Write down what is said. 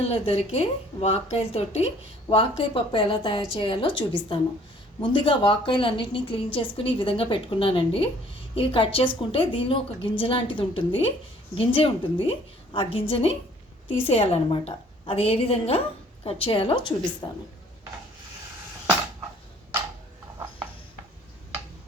దొరికే వాక్కాయలతోటి వాక్కాయ పప్పు ఎలా తయారు చేయాలో చూపిస్తాను. ముందుగా వాక్కాయలు అన్నింటినీ క్లీన్ చేసుకుని ఈ విధంగా పెట్టుకున్నానండి. ఇవి కట్ చేసుకుంటే దీనిలో ఒక గింజ లాంటిది ఉంటుంది, గింజే ఉంటుంది. ఆ గింజని తీసేయాలన్నమాట. అది ఏ విధంగా కట్ చేయాలో చూపిస్తాను.